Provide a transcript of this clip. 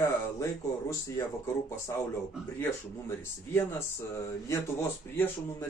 Laiko Rusiją vakarų pasaulio priešų numeris vienas, Lietuvos priešų numeris.